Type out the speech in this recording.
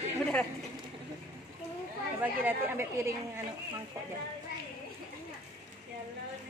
Udah. Bagi nanti ambek piring anu mangkok je.